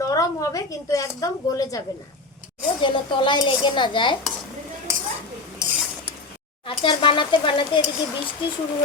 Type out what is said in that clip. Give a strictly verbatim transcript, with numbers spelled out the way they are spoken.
নরম হবে কিন্তু একদম গলে যাবে না, ও যেন তলায় লেগে না যায়। আচার বানাতে বানাতে এদিকে বৃষ্টি শুরু।